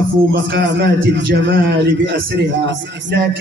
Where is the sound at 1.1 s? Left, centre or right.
Right.